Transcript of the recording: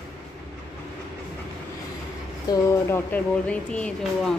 तो डॉक्टर बोल रही थी जो।